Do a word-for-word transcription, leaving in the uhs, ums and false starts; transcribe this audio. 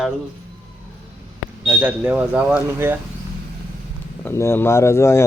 રજા લેવા જવાનું છે. અને મારે જો અહીંયા.